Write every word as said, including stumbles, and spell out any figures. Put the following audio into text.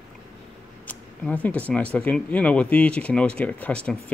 And I think it's a nice look. And you know, with these, you can always get a custom fit.